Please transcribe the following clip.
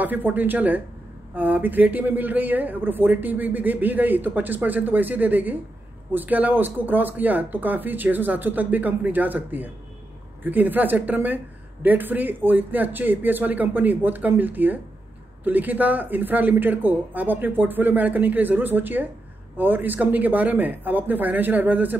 काफ़ी पोटेंशियल है। अभी 380 में मिल रही है, अगर 480 भी गई तो 25% तो वैसे ही दे देगी। उसके अलावा उसको क्रॉस किया तो काफ़ी 600-700 तक भी कंपनी जा सकती है, क्योंकि इंफ्रा सेक्टर में डेट फ्री और इतने अच्छे EPS वाली कंपनी बहुत कम मिलती है। तो लिखिता इंफ्रा लिमिटेड को आप अपने पोर्टफोलियो में ऐड करने के लिए ज़रूर सोचिए और इस कंपनी के बारे में आप अपने फाइनेंशियल एडवाइजर से।